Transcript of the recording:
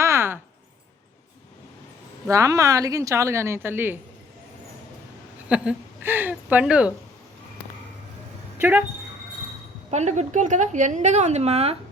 రామ్మ, అలిగింది చాలు కానీ తల్లి. పండు చూడు, పండు గుడ్కోలు కదా, ఎండగా ఉందిమ్మా.